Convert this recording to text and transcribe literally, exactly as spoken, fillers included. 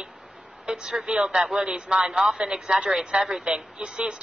It's revealed that Woody's mind often exaggerates everything he sees.